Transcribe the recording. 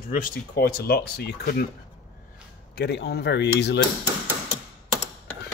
Rusted quite a lot, so you couldn't get it on very easily.